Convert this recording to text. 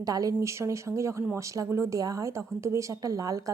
ডালের মিশ্রণের সঙ্গে যখন মশলাগুলো দেওয়া হয় তখন তো বেশ একটা লাল।